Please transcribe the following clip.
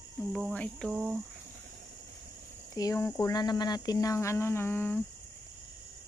Yung bunga ito. Ito yung kuna naman natin ng ano, ng